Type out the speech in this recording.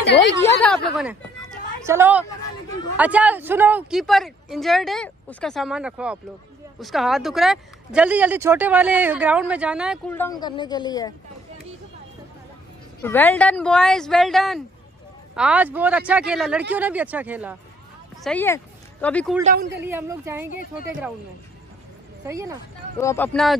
गोल किया था आप लोगों ने। चलो अच्छा सुनो, कीपर इंजर्ड है, उसका सामान रखो आप लोग, उसका हाथ दुख रहा है। जल्दी जल्दी छोटे वाले ग्राउंड में जाना है कूल डाउन करने के लिए। Well done boys, well done. आज बहुत अच्छा खेला, लड़कियों ने भी अच्छा खेला, सही है। तो अभी कूल डाउन के लिए हम लोग जाएंगे छोटे ग्राउंड में, सही है ना। तो आप अपना।